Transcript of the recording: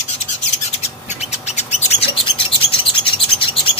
(no speech)